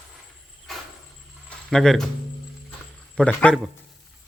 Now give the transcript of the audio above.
എന്നാ കയറിക്കോ, പോട്ടെ, കയറിപ്പോ.